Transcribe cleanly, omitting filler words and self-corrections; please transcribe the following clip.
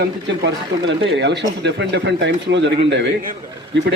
ఎంత ఇచ్చిన పరిస్థితి ఉంటుంది అంటే elections different different టైమ్స్లో జరిగిండేవి. ఇప్పుడు.